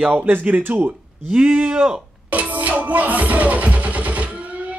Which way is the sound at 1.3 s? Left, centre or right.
Right.